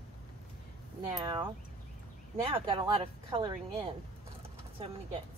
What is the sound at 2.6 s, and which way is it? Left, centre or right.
Speech, centre.